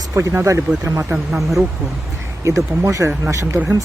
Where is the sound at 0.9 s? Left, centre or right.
Right.